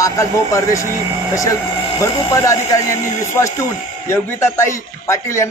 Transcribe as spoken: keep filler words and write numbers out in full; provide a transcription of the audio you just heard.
आकाशभाऊ परदेशी तसेच भरपूर पदाधिकारी यांनी विश्वास ठेवून योगिताताई पाटील यांना.